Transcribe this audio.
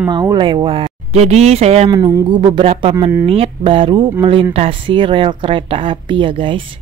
Mau lewat. Jadi saya menunggu beberapa menit baru melintasi rel kereta api ya guys.